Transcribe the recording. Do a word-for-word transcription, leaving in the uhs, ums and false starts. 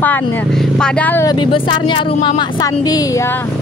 Ya. Padahal lebih besarnya rumah Mak Sandi ya.